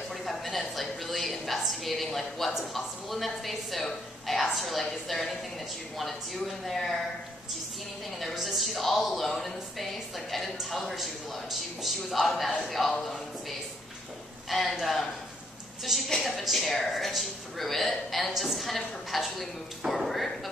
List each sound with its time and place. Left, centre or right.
0.1 s a woman's voice: centre
8.2 s a woman's voice: centre
14.5 s a woman's voice: centre